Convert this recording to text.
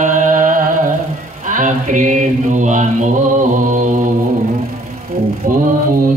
A crer no amor, o povo.